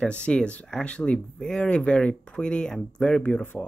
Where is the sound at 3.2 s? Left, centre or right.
Left.